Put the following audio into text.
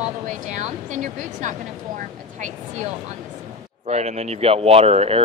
All the way down, then your boot's not going to form a tight seal on the sole. Right, and then you've got water or air.